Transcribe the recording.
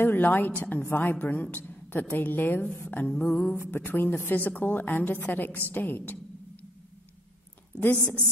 Light and vibrant that they live and move between the physical and etheric state. This